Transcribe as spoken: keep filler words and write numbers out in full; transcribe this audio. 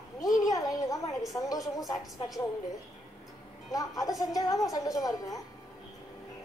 Media லைனில் தான் எனக்கு சந்தோஷமும் சாட்டிஸ்ஃபேக்ஷனும் உண்டு. நான் அதை செஞ்சாதான் சந்தோஷமா இருப்பேன்.